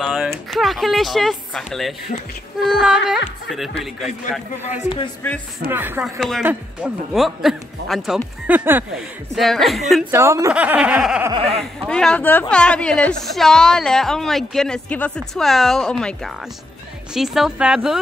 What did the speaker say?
Hello. Crackalicious. Crackalish. Love it. It's been a really great crack. For Rice Krispies, snap, crackle and what? And Tom. Tom. We have the fabulous Charlotte. Oh my goodness, give us a twirl. Oh my gosh. She's so fabulous.